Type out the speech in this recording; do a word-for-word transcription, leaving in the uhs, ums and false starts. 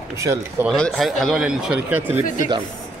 وشل. طبعا هذ- هذول الشركات اللي بتدعم.